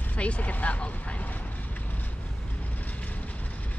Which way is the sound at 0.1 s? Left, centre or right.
Left.